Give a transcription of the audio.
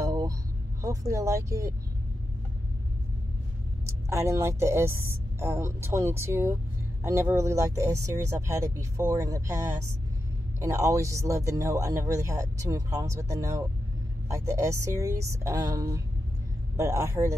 So hopefully I like it. I didn't like the S22. I never really liked the S series. I've had it before in the past, and I always just loved the Note. I never really had too many problems with the Note, like the S series. But I heard that